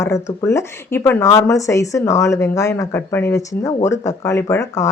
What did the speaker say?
ஆறுறதுக்குள்ளே இப்போ normal size 4 வெங்காயம் நான் கட் பண்ணி வச்சுருந்தேன். ஒரு தக்காளி பழம்.